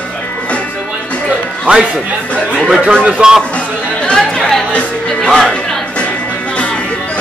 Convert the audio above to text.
Ison, want me to turn this off? No, that's all right. If you want to keep it on.